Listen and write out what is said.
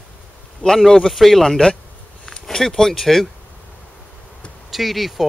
Land Rover Freelander 2.2 TD4